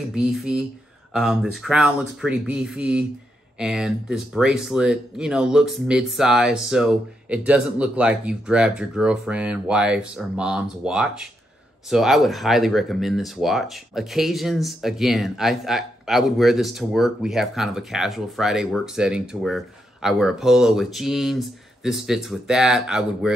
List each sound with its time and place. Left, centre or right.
0.1 s speech: centre